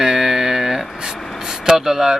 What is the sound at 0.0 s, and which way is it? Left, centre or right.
Speech, centre.